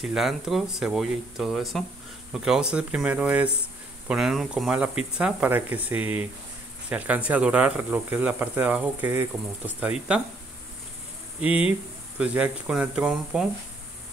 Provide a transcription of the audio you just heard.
Cilantro, cebolla y todo eso. Lo que vamos a hacer primero es poner en un comal la pizza para que se alcance a dorar lo que es la parte de abajo, quede como tostadita. Y pues ya aquí con el trompo.